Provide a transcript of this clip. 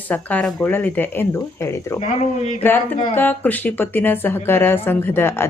ಸಾಕಾರಗೊಳ್ಳಲಿದೆ ಎಂದು ಹೇಳಿದರು. ನಾನು ಈ ಪ್ರಾಥಮಿಕ ಕೃಷಿ ಪತ್ತಿನ ಸಹಕಾರ ಸಂಘದ.